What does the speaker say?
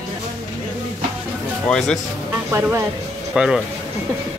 What is this? Parwar. Parwar.